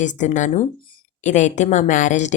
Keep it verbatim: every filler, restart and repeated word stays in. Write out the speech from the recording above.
చేస్తున్నాను. ఇదైతే మా మ్యారేజ్.